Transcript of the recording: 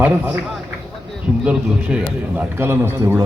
फारच सुंदर दृश्य आहे. नाटकाला नसतं एवढं.